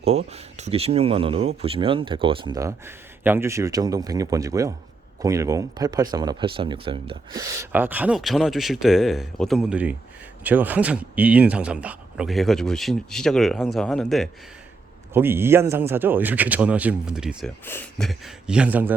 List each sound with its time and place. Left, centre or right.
0.0 s a man's voice: right; by 18.9 s centre